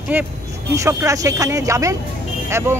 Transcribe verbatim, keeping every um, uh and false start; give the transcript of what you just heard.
কৃষকরা সেখানে যাবেন এবং।